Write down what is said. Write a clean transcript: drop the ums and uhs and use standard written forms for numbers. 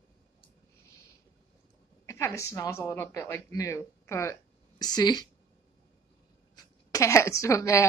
It kind of smells a little bit like new, but see? Cats are mad.